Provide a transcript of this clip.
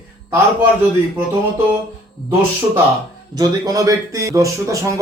তারপর যদি প্রথমত দস্যুতা, যদি কোনো ব্যক্তি দস্যুতা।